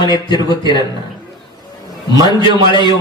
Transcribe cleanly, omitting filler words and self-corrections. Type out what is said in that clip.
ಮನೆ ತಿರುಗುತ್ತಿರನ್ನ. ಮಂಜು ಮಳೆಯು.